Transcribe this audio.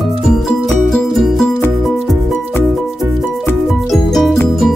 (no speech)